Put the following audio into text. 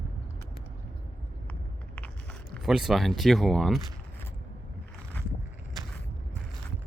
Volkswagen Tiguan.